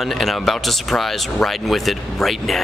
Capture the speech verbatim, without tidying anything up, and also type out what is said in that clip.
And I'm about to surprise Ridin' With It right now.